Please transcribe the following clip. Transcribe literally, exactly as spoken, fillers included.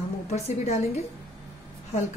हम ऊपर से भी डालेंगे हल्का।